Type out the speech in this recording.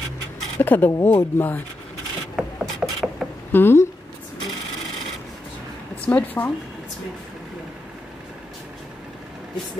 Look at the wood, man. Hmm? It's made from? It's made from here. It's